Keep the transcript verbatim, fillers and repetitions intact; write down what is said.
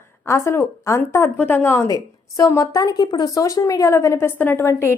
అసలు అంత అద్భుతంగా ఉంది. సో మొత్తానికి ఇప్పుడు సోషల్ మీడియాలో వినిపిస్తున్నటువంటి.